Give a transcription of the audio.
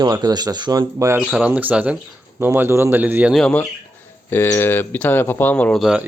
Arkadaşlar şu an bayağı bir karanlık zaten. Normalde oranın da ledi yanıyor ama bir tane papağan var orada.